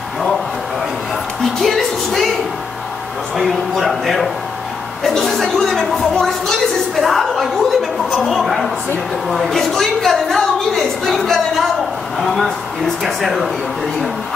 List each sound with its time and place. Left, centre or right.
1.4 s a woman's voice: centre
3.3 s a woman's voice: centre